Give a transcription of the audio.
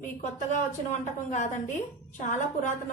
మీ కొత్తగా వచ్చిన వంటకం కాదండి, చాలా పురాతన.